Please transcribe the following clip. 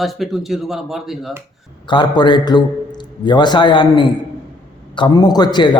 దాచిపెట్టి ఉంచారు మన భారతదేశంలో. కార్పొరేట్లు వ్యవసాయాన్ని కమ్ముకొచ్చేదా.